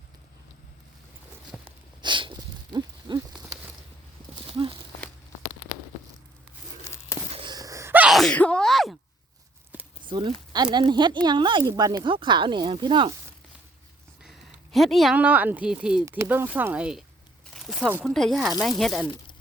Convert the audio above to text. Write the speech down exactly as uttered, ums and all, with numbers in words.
โอ้ย สุนอันอันเฮ็ดอีหยังเนาะอีกบัดนี่ขาวขาวๆนี่พี่น้อง เฮ็ดอีหยังเนาะอันที่ที่ที่เบิ่งช่องไอ้ ช่องคุณทยาแม่เฮ็ดอัน